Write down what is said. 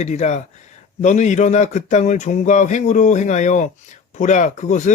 되리라. 너는 일어나 그 땅을 종과 횡으로 행하여 보라. 그것을.